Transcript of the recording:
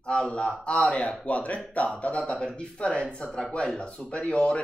alla area quadrettata data per differenza tra quella superiore